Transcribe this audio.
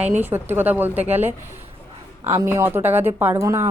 সত্যি কথা বলতে গেলে আমি অত টাকা দিয়ে পারবো না।